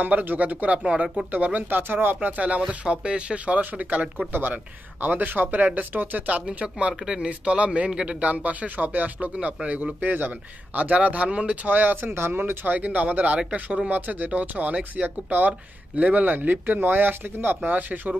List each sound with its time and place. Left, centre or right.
0.4 s speech: right
0.8 s speech: right
1.7 s speech: right
2.1 s speech: right
4.3 s speech: right
6.4 s speech: right
8.2 s speech: right
10.1 s speech: right
10.8 s speech: right
12.6 s speech: right
13.8 s speech: right
17.6 s speech: right